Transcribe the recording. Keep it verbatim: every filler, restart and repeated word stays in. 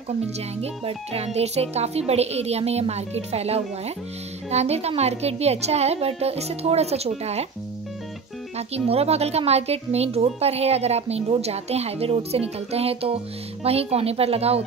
आपको मिल जाएंगे। बट रांदेर से काफ़ी बड़े एरिया में ये मार्केट फैला हुआ है। रांदेर का मार्केट भी अच्छा है, बट इससे थोड़ा सा छोटा है। बाकी मोरा भागल का market main road पर है। अगर आप मेन रोड जाते हैं, हाईवे रोड से निकलते हैं तो वहीं कोने पर लगा होता।